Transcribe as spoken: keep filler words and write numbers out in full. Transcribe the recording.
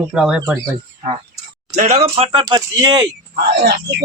ઉપરાવ હે ભર ભાઈ. હા, લેડો કે ફટફટ ભજીએ.